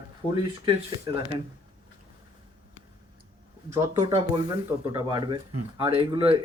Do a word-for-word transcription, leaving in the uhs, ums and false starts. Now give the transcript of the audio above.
ফুল stretch দেখেন, যতটা বলবেন ততটা বাড়বে। আর এগুলো।